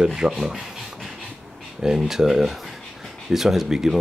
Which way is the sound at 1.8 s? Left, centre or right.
Centre.